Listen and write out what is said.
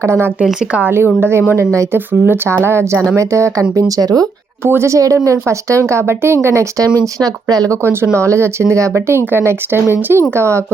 అక్కడ నాకు తెలిసి ఖాళీ ఉండదేమో, నిన్నైతే ఫుల్ చాలా జనం అయితే కనిపించారు. పూజ చేయడం నేను ఫస్ట్ టైం కాబట్టి ఇంకా నెక్స్ట్ టైం నుంచి నాకు ఇప్పుడు ఎలాగో కొంచెం నాలెడ్జ్ వచ్చింది కాబట్టి ఇంకా నెక్స్ట్ టైం నుంచి ఇంకా.